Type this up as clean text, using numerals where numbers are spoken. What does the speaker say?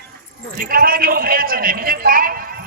रिकामा घेऊन घ्यायचं नाही. म्हणजे काय?